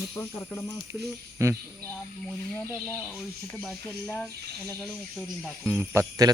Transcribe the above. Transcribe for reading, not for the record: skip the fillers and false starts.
ഇപ്പം കർക്കിടക മാസത്തിൽ മുരിങ്ങേന്റെ ഇല ഒഴിച്ചിട്ട് ബാക്കി എല്ലാ ഇലകളും ഉപ്പേരി ഉണ്ടാക്കും. പത്തില.